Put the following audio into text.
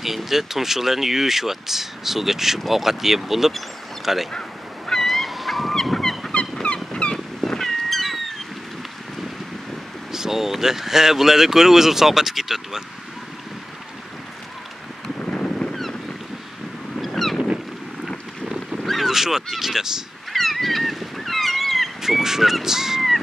Endi tumshuqlarni yuvishyapti. Suvga tushib ovqat yeb bo'lib, qarang. Sovuqda. Bularni ko'rib o'zim sovqotib ketyapman. Urushyapti ikkitasi. Cho'qishyapti.